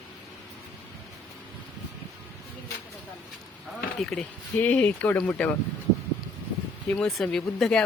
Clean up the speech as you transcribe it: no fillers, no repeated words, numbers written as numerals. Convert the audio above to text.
तिकडे हे हे केवढं मोठं बघ. हे मोसंबी बुद्ध गया.